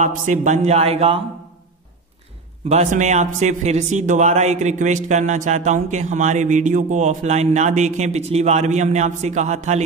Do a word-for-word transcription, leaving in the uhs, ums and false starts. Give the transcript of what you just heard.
आपसे बन जाएगा। बस मैं आपसे फिर से दोबारा एक रिक्वेस्ट करना चाहता हूं कि हमारे वीडियो को ऑफलाइन ना देखें। पिछली बार भी हमने आपसे कहा था।